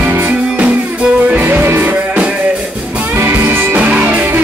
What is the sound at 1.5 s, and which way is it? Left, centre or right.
Music, right.